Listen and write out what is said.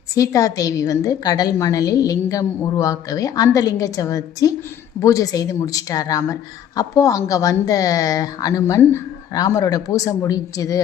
சீதா தேவி வந்து கடல் மணலில் லிங்கம் உருவாக்கவே அந்த லிங்கத்தை வச்சு பூஜை செய்து முடிச்சிட்டார் ராமர். அப்போது அங்கே வந்த அனுமன் ராமரோட பூசை முடிஞ்சுது.